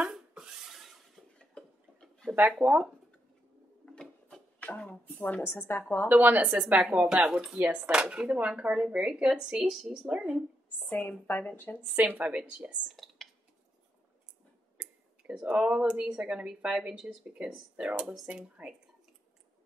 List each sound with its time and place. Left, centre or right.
0.0 s a sound: centre
1.4 s tick-tock: centre
2.6 s speech: centre
3.8 s wood: centre
4.6 s speech: centre
5.4 s speech: left
6.0 s speech: right
11.1 s speech: left
11.8 s speech: right
12.8 s a sound: centre
14.8 s speech: centre